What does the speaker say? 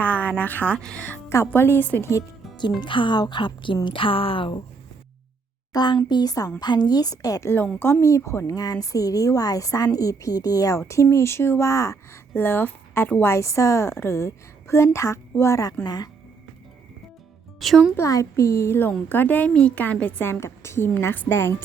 นะคะ กับวลีสุดฮิตกินข้าวครับกินข้าว กลางปี 2021 หลงก็มีผลงานซีรีส์วายสั้น EP เดียวที่มีชื่อว่า Love Advisor หรือเพื่อนทักว่ารักนะ ช่วงปลายปีหลงก็ได้มีการไปแจมกับทีมนักแสดง